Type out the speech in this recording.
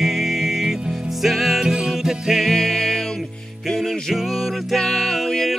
Să nu te temi când în jurul tău e.